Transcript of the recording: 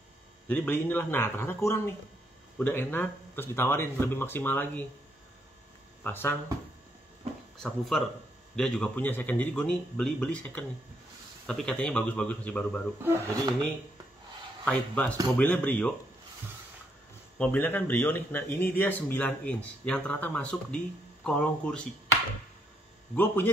Jadi beli inilah. Nah ternyata kurang nih. Udah enak, terus ditawarin lebih maksimal lagi. Pasang subwoofer. Dia juga punya second. Jadi gue nih beli-beli second nih. Tapi katanya bagus-bagus, masih baru-baru. Jadi ini tight bass. Mobilnya Brio. Mobilnya kan Brio nih. Nah ini dia 9 inch yang ternyata masuk di kolong kursi. Gue punya.